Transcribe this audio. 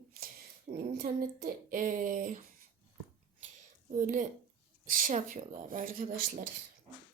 Yani internette böyle şey yapıyorlar arkadaşlar.